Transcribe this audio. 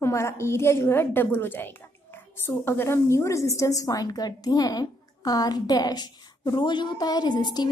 हमारा एरिया जो है डबल हो जाएगा। सो अगर हम new resistance find करते हैं are dash, रो जो होता है रेजिस्टिविटी।